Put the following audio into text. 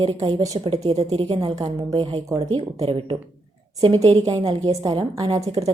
കൈവശപ്പെടുത്തിയത് തിരികെ നൽകാൻ മുംബൈ ഹൈക്കോടതി ഉത്തരവിട്ടു. സെമിത്തേരിക്കായി നൽകിയ സ്ഥലം അനധികൃത.